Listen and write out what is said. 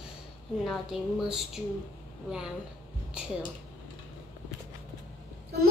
Now they must do round two.